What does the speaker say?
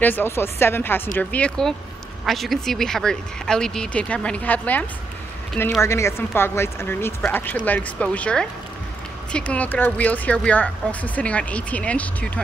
It is also a 7-passenger vehicle. As you can see, we have our LED daytime running headlamps, and then you are going to get some fog lights underneath for extra light exposure. Taking a look at our wheels here, we are also sitting on 18-inch 220.